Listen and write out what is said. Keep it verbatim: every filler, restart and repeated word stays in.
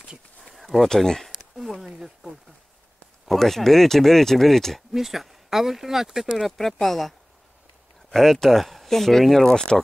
Вот они. Вон ее сколько. Берите, берите, берите. Миша, а вот у нас, которая пропала. Это сувенир Восток.